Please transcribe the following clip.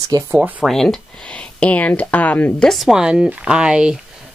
Gift for a Friend. And this one I